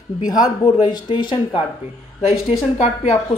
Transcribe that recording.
Bihar board registration card पे। Registration card पे आपको।